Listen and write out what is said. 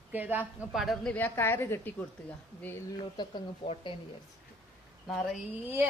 ഇതാ അങ്ങ് പടർന്ന് വേഗം കയറ് കെട്ടി കൊടുത്തുക, വെയിലിലോട്ടൊക്കെ അങ്ങ് പോട്ടേന്ന് വിചാരിച്ചിട്ട്. നിറയെ.